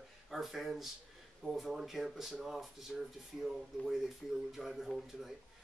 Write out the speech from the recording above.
Our fans, both on campus and off, deserve to feel the way they feel driving home tonight.